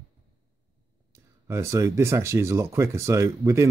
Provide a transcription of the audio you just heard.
So this actually is a lot quicker. So within